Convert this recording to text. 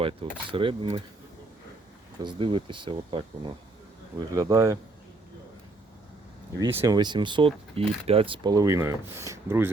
Давайте от зсередини роздивитися, отак воно виглядає. 8800 і 5,5. Друзі.